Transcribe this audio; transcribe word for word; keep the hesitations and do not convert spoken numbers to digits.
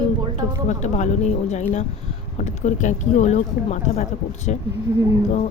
খুব একটা ভালো নেই, ও জানি না হঠাৎ করে কী হলো, খুব মাথা ব্যথা করছে। তো।